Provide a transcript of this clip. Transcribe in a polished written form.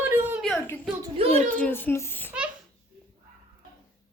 Bir erkekle oturuyorum. Oturuyorsunuz.